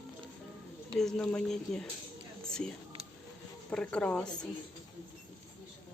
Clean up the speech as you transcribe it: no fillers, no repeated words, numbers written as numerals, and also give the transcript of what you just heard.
Різноманітні ці прикраси.